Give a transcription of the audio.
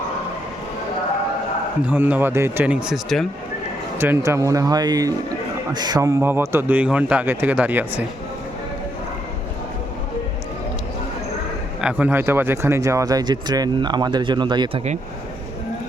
ধন্যবাদ এই training system. ট্রেনটা মনে হয় সম্ভবত 2 ঘন্টা আগে থেকে দাঁড়িয়ে আছে। এখন হয়তো বা যেখানে যাওয়া যায় যে ট্রেন আমাদের জন্য দাঁড়িয়ে থাকে।